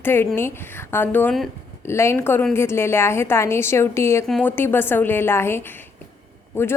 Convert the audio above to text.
थ्रेडनी दोन लाईन करून घेतलेल्या आहेत आणि शेवटी एक मोती बसवलेला आहे. उजव्या.